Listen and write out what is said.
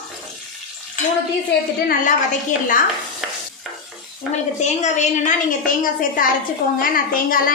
மூணுத்தையும் சேர்த்துட்டு நல்லா வதக்கிடலாம். உங்களுக்கு தேங்காய் வேணும்னா நீங்கள் தேங்காய் சேர்த்து அரைச்சிக்கோங்க. நான் தேங்காய்லாம்